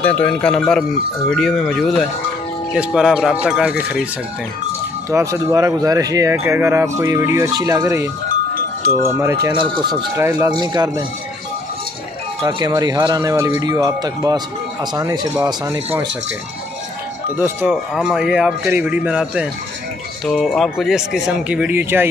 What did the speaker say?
तो इनका number video में मौजूद है, इस पर आप राब्ता करके ख़रीद सकते हैं। तो आपसे दोबारा गुजारिश ये है कि अगर आपको ये वीडियो अच्छी लग रही है तो हमारे चैनल को सब्सक्राइब लाजमी कर दें ताकि हमारी हर आने वाली वीडियो आप तक आसानी से बासानी पहुंच सके। तो दोस्तों, हम ये आपके लिए वीडियो बनाते हैं, तो आपको जिस किस्म की वीडियो चाहिए।